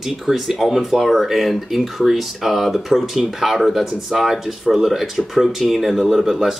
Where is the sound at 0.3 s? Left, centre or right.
Right.